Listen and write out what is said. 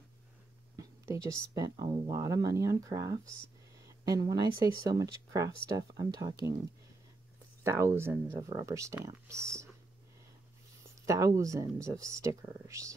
They just spent a lot of money on crafts. And when I say so much craft stuff, I'm talking thousands of rubber stamps, thousands of stickers.